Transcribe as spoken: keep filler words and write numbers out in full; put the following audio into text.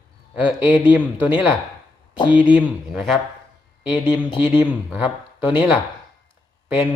เออ A dim ตัวนี้ล่ะ P dim เห็นไหมครับ A dim P dim นะครับ ตัวนี้ล่ะ เป็น